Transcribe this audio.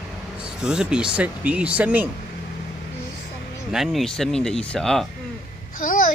主要是比喻生命，男女生命的意思啊。嗯，很恶。